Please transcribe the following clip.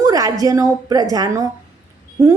રાજ્યનો, પ્રજાનો, હું.